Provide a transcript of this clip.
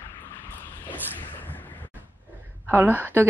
好了，都。